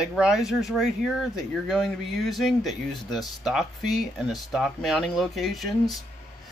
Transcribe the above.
Risers right here that you're going to be using that use the stock feet and the stock mounting locations.